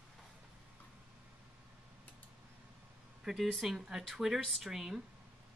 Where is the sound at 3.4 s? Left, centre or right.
Centre.